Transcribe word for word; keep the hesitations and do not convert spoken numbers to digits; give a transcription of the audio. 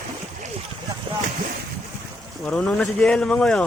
Marunong na si J L lumangoy, oh.